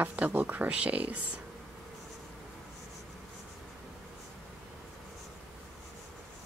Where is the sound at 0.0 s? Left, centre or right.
Centre.